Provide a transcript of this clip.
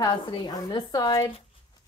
Opacity on this side.